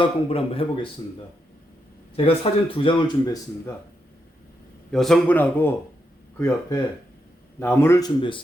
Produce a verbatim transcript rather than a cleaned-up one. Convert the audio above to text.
공부를 한번 해보겠습니다. 제가 사진 두 장을 준비했습니다. 여성분하고 그 옆에 나무를 준비했습니다.